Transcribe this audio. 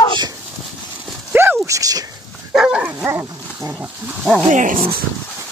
Yes.